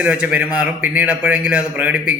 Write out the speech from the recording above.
വെച്ച് പെരുമാറും. പിന്നീട് എപ്പോഴെങ്കിലും അത് പ്രകടിപ്പിക്കും.